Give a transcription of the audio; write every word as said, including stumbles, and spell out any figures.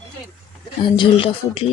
ঝোলটা ফুটলে।